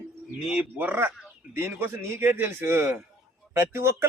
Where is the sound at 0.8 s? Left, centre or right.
Right.